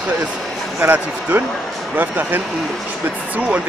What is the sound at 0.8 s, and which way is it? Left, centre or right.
Speech, right.